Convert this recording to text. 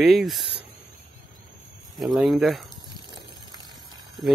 Ela ainda vem.